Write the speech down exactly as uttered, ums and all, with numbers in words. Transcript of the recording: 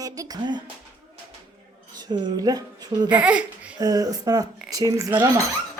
Şöyle. Şurada da e, ıspanak şeyimiz var ama.